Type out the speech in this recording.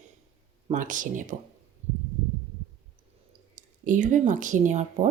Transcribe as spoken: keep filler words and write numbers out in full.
মাখিয়ে নেব। এইভাবে মাখিয়ে নেওয়ার পর।